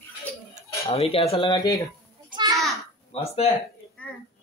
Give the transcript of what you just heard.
अभी कैसा लगा केक? अच्छा। मस्त है। हाँ।